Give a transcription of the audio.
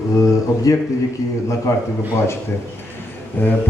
Об'єкти, які на карті ви бачите.